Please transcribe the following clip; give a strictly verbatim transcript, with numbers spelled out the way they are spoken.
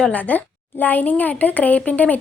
ഉള്ളത്. ലൈനിങ് ആയിട്ട് ക്രേപ്പിന്റെ.